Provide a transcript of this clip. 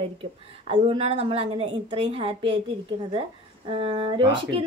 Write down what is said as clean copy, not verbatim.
അതുകൊണ്ടാണ് നമ്മൾ അങ്ങനെ ഇത്രയും ഹാപ്പി ആയിട്ട് ഇരിക്കുന്നത്. രോഷിക്ക്.